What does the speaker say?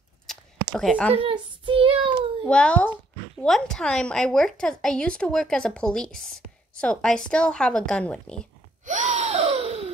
Okay, He's gonna steal it. Well, one time I used to work as a police, so I still have a gun with me.